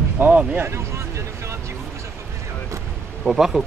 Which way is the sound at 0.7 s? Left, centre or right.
Right.